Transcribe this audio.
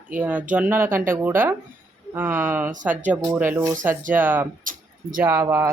జొన్నల కంటే కూడా సజ్జ బూరెలు, సజ్జ జావా.